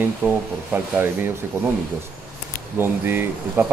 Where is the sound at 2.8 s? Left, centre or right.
Right.